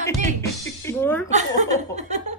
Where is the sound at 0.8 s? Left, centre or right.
Centre.